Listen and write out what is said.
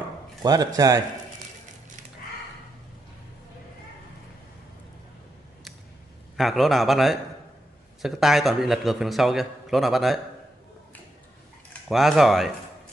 Quá đẹp trai. Nào, lỗ nào bắt đấy. Sao cái tai toàn bị lật ngược phía đằng sau kia. Lỗ nào bắt đấy. Quá giỏi.